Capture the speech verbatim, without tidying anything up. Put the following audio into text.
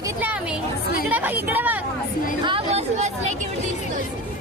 बघितलं आम्ही. इकडे बघ, इकडे बघ. हा, बस बस, लय क्यूट दिसतोस.